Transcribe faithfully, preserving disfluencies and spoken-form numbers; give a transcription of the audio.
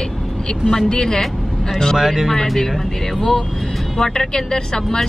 एक मंदिर है, माया देवी मंदिर है। मंदिर है, वो वाटर के अंदर सबमर्ज।